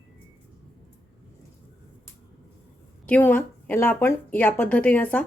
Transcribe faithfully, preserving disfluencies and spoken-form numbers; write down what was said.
किंवा याला आपण या पद्धतीने असा.